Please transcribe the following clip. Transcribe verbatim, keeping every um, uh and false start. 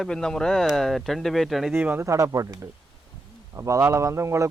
இப்போ இந்த முறை ரெண்டு பேர்ட்ட நிதி வந்து தடைப்பட்டுட்டு, அப்போ அதால் வந்து உங்களுக்கு.